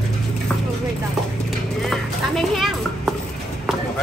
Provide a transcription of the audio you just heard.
ตำแห้งๆ